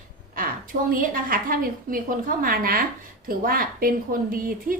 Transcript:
ช่วงนี้นะคะถ้ามีคนเข้ามานะ ถือว่าเป็นคนดีที่